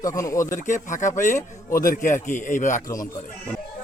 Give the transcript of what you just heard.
তখন ওদেরকে ফাঁকা পেয়ে ওদেরকে আর কি এইভাবে আক্রমণ করে।